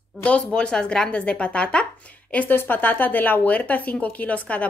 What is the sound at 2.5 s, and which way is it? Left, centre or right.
Speech, left.